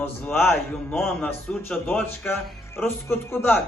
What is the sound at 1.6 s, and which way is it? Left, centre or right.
Speech, left.